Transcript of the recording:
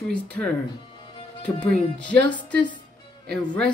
Return to bring justice and